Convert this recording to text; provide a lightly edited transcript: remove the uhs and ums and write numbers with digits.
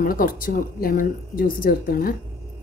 നമ്മൾ കുറച്ച് lemon juice ചേർത്താണ്.